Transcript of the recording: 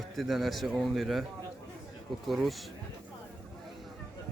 7 dənəsi 10 lirə. Kukuruz.